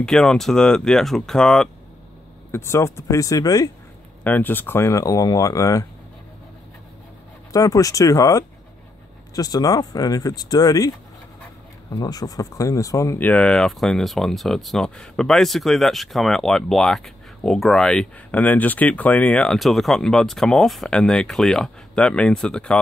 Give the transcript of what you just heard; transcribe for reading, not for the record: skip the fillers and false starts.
Get onto the actual cart itself, the PCB, and just clean it along like there. Don't push too hard, just enough. And if it's dirty, I'm not sure if I've cleaned this one. Yeah, I've cleaned this one, so it's not. But basically that should come out like black or grey, and then just keep cleaning it until the cotton buds come off and they're clear. That means that the cart